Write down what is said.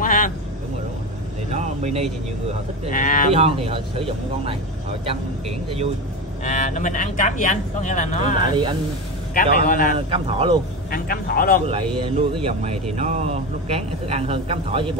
Quá ha. Đúng rồi, đúng rồi. Thì nó mini thì nhiều người họ thích tí hon thì họ sử dụng con này, họ chăm kiển cho vui. À, nó mình ăn cám gì anh? Có nghĩa là nó Hiện tại thì anh cho cám này gọi là cám thỏ luôn. Ăn cám thỏ luôn. Với lại nuôi cái dòng này thì nó kén thức ăn hơn, cám thỏ với.